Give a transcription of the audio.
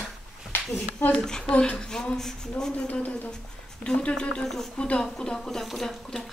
Иди, вот, вот, да. Да. Куда, куда, куда, куда, куда?